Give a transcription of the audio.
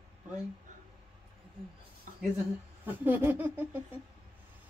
Why? Ito.